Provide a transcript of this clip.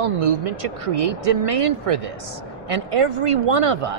Movement to create demand for this. And every one of us.